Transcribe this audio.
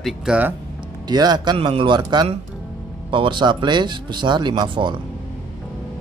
3, dia akan mengeluarkan power supply sebesar 5 volt.